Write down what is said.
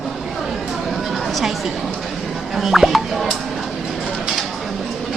ไม่ใช่สิทำยังไงอะ